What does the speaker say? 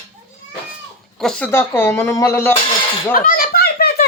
कसं दाखवा म्हणून मला लाज वाटते ग. मला पाणी प्यायचं.